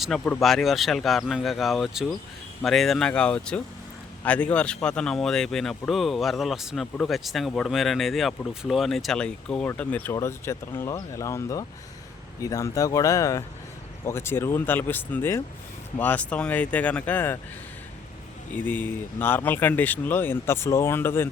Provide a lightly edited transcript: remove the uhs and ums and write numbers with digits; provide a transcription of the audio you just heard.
వచ్చినప్పుడు భారీ వర్షాల కారణంగా కావచ్చు, మరి ఏదన్నా కావచ్చు, అధిక వర్షపాతం నమోదైపోయినప్పుడు, వరదలు వస్తున్నప్పుడు ఖచ్చితంగా బుడమేరు అనేది అప్పుడు ఫ్లో అనేది చాలా ఎక్కువగా ఉంటుంది. మీరు చూడవచ్చు చిత్రంలో ఎలా ఉందో. ఇదంతా కూడా ఒక చెరువును తలపిస్తుంది. వాస్తవంగా అయితే కనుక ఇది నార్మల్ కండిషన్లో ఇంత ఫ్లో ఉండదు.